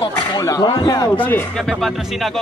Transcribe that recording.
Coca-Cola. Ojo, Sí, que me patrocina.